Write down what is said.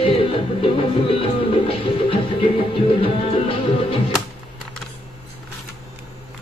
लब चूम लूं, हंस के चुरा लो।